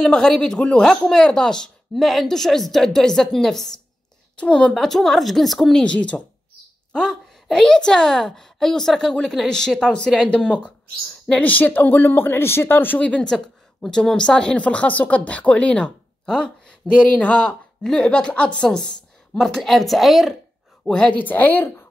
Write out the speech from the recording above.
المغربي تقول له هاك وما يرضاش، ما عندوش عزه النفس. نتوما ما عرفتش جنسكم منين جيتو. ها عييت ايسرا كنقول لك نعلي الشيطان وسيري عند أمك، نعلي الشيطان، نقول لامك نعلي الشيطان وشوفي بنتك، وأنتم مصالحين في الخاص وكتضحكوا علينا. ها دايرينها لعبه الادسنس، مرت الاب تعاير وهذه تعاير.